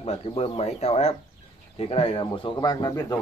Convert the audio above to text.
Và cái bơm máy cao áp. Thì cái này là một số các bác đã biết rồi.